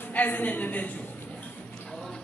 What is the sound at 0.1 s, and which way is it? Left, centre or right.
Speech, left.